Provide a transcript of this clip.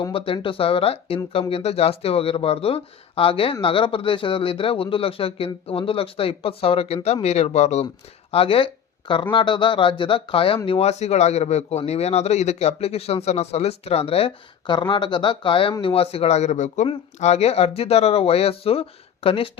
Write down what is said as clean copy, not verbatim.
98,000 ಇನ್ಕಮ್ಗಿಂತ ಜಾಸ್ತಿ ಹೋಗಿರಬಾರ್ದು. ಹಾಗೆ ನಗರ ಪ್ರದೇಶದಲ್ಲಿದ್ದರೆ 1,20,000ಕ್ಕಿಂತ ಮೀರಿರಬಾರ್ದು. ಹಾಗೆ ಕರ್ನಾಟಕದ ರಾಜ್ಯದ ಕಾಯಂ ನಿವಾಸಿಗಳಾಗಿರಬೇಕು. ನೀವೇನಾದರೂ ಇದಕ್ಕೆ ಅಪ್ಲಿಕೇಶನ್ಸನ್ನು ಸಲ್ಲಿಸ್ತೀರಾ ಅಂದರೆ ಕರ್ನಾಟಕದ ಕಾಯಂ ನಿವಾಸಿಗಳಾಗಿರಬೇಕು. ಹಾಗೆ ಅರ್ಜಿದಾರರ ವಯಸ್ಸು ಕನಿಷ್ಠ.